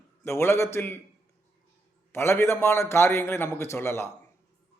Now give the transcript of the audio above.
இந்த உலகத்தில் பலவிதமான காரியங்களை நமக்கு சொல்லலாம்.